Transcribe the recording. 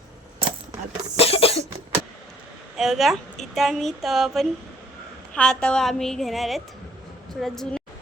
हे बघा, इथं आम्ही तवा पण, हा तवा आम्ही घेणार आहेत थोडा जुना.